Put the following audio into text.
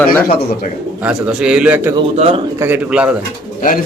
না? 7,000 টাকা। আচ্ছা দর্শক, এই হলো একটা কবুতর, কাকে একটু লারা দেন।